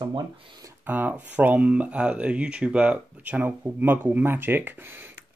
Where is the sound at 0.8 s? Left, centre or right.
Right.